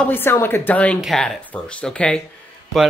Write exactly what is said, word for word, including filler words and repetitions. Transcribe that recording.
Probably sound like a dying cat at first, okay? But